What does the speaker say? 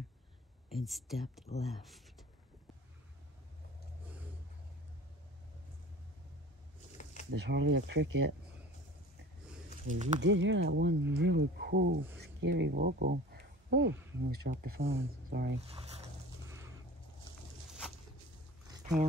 And stepped left. There's hardly a cricket. Well, you did hear that one really cool, scary vocal. Oh, I almost dropped the phone. Sorry. Pan.